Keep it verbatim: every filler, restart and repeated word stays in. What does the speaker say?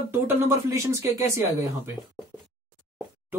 Total number of relations कैसे आएगा यहाँ पे?